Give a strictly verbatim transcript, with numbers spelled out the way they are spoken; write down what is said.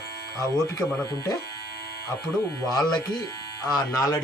ఆ ఓపిక మనకుంటే అప్పుడు వాళ్ళకి ఆ నాలెడ్జ్.